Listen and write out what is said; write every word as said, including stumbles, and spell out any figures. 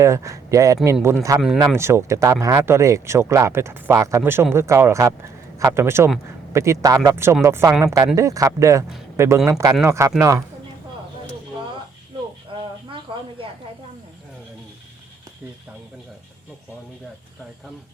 อเดี๋ยวแอดมินบุญธรรมนำโชคจะตามหาตัวเลขโชคลาภไปฝากท่านผู้ชมคือเก่าหรอครับ ครับท่านผู้ชมไปติดตามรับชมรับฟังน้ำกันเด้อครับ เด้อไปเบิ่งน้ำกันเนาะครับเนาะ คุณแม่พ่อว่าลูกขอลูกเอ่อมาขออนุญาตถ่ายทำหน่อย เอออัน ที่ตังเพิ่นก็มาขออนุญาตถ่ายทำ